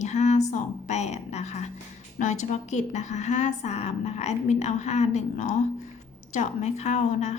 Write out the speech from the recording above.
528 นะคะ หน่วยเฉพาะกิจนะคะ 53 นะคะ แอดมินเอา 51 เนาะ เจาะไม่เข้านะ